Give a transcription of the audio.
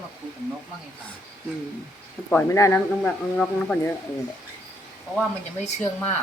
มาคุยกับนกบ้างไงค่ะ อืมปล่อยไม่ได้นะน้องน้องน้องน้องคนเยอะเออ เพราะว่ามันยังไม่เชื่องมาก